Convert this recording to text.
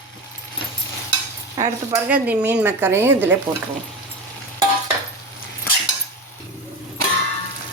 அடுத்து பாருங்கள், இந்த மீன் மக்கரையும் இதில் போட்டுருவோம்.